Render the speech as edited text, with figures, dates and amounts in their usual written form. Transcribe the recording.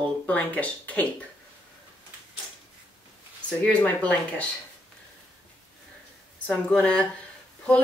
Blanket cape. So here's my blanket. So I'm gonna pull